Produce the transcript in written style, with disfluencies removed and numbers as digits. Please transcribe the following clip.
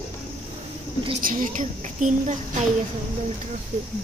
ছেলেটা তিনবার পাই গেছে একদম ট্রফি।